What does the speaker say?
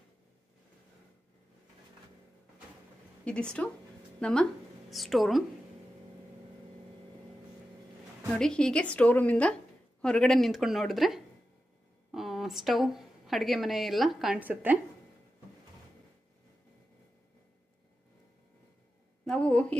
ಇದಿಷ್ಟು ನಮ್ಮ store room. ನೋಡಿ, ಹೀಗೆ ಸ್ಟೋರ್ ರೂಮಿಂದ ಹೊರಗಡೆ ನಿಂತ್ಕೊಂಡು ನೋಡಿದ್ರೆ ಸ್ಟವ್, ಅಡುಗೆ ಮನೆ ಎಲ್ಲ ಕಾಣಿಸುತ್ತೆ. ನಾವು.